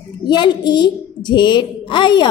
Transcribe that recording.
LEZIR.